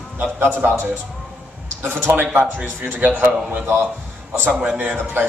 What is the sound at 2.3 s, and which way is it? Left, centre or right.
A man's voice, right.